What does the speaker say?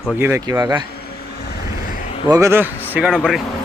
ಒಗಿಬೇಕು ಇವಾಗ. ಹೋಗೋದು ಸಿಗೋಣ ಬರ್ರಿ.